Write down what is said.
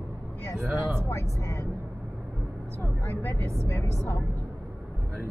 Yes, that's white sand. I bet it's very soft. Very.